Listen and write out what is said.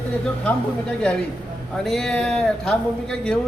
याच्यावर ठाम भूमिका घ्यावी आणि ठाम भूमिका घेऊन.